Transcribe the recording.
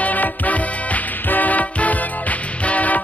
(no speech)